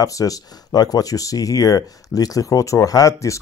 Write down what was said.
Abscess, like what you see here. Littlecrow had this